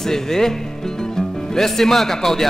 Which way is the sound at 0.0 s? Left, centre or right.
Centre.